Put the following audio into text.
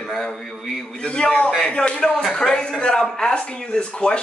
Man, we did the damn thing. Yo, you know what's crazy? That I'm asking you this question.